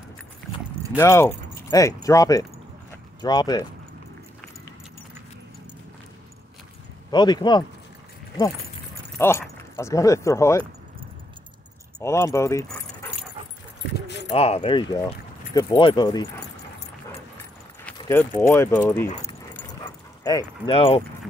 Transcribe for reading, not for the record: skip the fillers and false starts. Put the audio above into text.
No. Hey, drop it. Drop it. Bodhi, come on. Come on. Oh, I was going to throw it. Hold on, Bodhi. Ah, there you go. Good boy, Bodhi. Good boy, Bodhi. Hey, no.